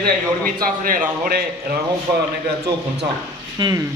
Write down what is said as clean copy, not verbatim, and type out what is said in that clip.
在有的米扎出来，然后呢，然后把那个做工厂。